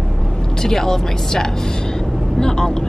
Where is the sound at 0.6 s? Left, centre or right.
Centre.